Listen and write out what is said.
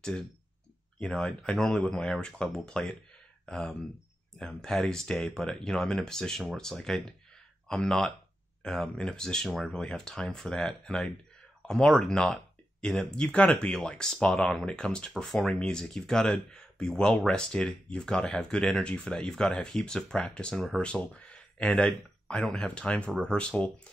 To, you know, I normally with my Irish club will play it Paddy's Day, but you know, I'm in a position where it's like I'm not in a position where I really have time for that, and I'm already not in a. You've got to be like spot on when it comes to performing music. You've got to be well rested. You've got to have good energy for that. You've got to have heaps of practice and rehearsal, and I don't have time for rehearsal.